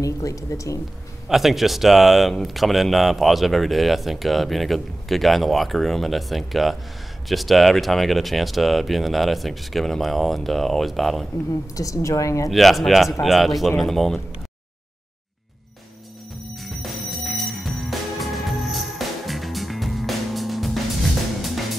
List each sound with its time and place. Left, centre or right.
0.0 s a woman's voice: left
1.3 s speech: centre
11.7 s a woman's voice: left
12.4 s speech: centre
16.6 s music: centre